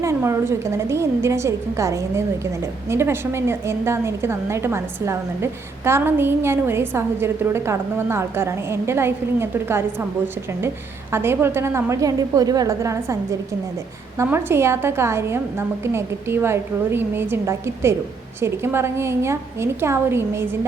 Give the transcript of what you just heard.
അനുമോളോട് ചോദിക്കുന്നുണ്ട്, നീ എന്തിനാ ശരിക്കും കരയുന്നതെന്ന് ചോദിക്കുന്നുണ്ട്. നിന്റെ വിഷമം എന്താണെന്ന് എനിക്ക് നന്നായിട്ട് മനസ്സിലാവുന്നുണ്ട്. കാരണം നീ ഞാൻ ഒരേ സാഹചര്യത്തിലൂടെ കടന്നു വന്ന ആൾക്കാരാണ്. എന്റെ ലൈഫിൽ ഇങ്ങനത്തെ ഒരു കാര്യം സംഭവിച്ചിട്ടുണ്ട്. അതേപോലെ തന്നെ നമ്മൾ രണ്ടും ഇപ്പോൾ ഒരു വെള്ളത്തിലാണ് സഞ്ചരിക്കുന്നത്. നമ്മൾ ചെയ്യാത്ത കാര്യം നമുക്ക് നെഗറ്റീവായിട്ടുള്ളൊരു ഇമേജ് ഉണ്ടാക്കി തരും. ശരിക്കും പറഞ്ഞു കഴിഞ്ഞാൽ എനിക്ക് ആ ഒരു ഇമേജിന്റെ